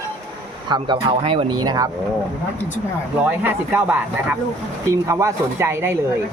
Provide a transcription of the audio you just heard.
ทำกะเพราให้วันนี้นะครับ น่ากินชิบหาย 159 บาทนะครับ พิมพ์คำว่าสนใจได้เลย